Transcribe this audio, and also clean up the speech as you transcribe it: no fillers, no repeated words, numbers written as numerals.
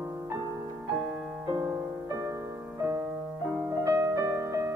(no speech)